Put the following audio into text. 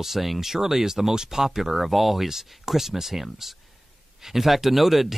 Sing surely is the most popular of all his Christmas hymns. In fact, a noted